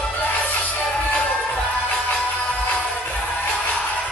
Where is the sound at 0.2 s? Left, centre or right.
Left.